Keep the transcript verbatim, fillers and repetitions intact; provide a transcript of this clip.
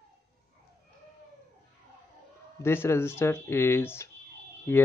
This resistor is here.